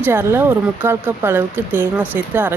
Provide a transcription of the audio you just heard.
ஜாரில் ஒரு 3/4 கப் அளவுக்கு தேங்காய் சேர்த்து.